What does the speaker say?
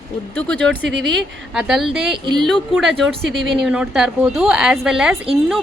ಉದ್ದಕ್ಕೂ ಜೋಡಿಸಿದೀವಿ. ಅದಲ್ಲದೆ ಇಲ್ಲೂ ಕೂಡ ಜೋಡಿಸಿದೀವಿ, ನೀವು ನೋಡ್ತಾ ಇರ್ಬೋದು. As well as ಇನ್ನೂ.